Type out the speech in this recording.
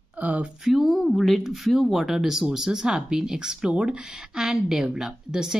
Few water resources have been explored and developed. The